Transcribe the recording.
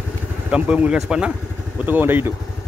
Tanpa menggunakan spana, motor korang dah hidup.